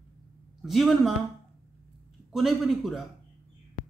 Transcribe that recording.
जीवनमा कुनै पनि कुरा।